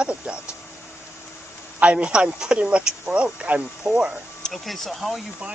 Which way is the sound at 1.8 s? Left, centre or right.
Right.